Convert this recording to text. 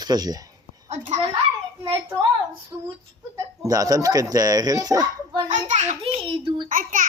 Скажи. Залазять на ту штучку таку. Да, там таке деревце. Вони сюди йдуть.